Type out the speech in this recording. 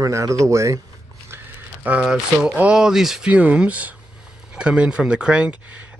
Out of the way. So all these fumes come in from the crank.